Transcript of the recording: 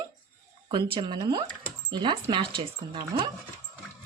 కొంచెం మనము ఇలా స్మాష్ చేసుకుందాము.